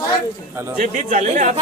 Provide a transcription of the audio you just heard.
जे बीज झालेले.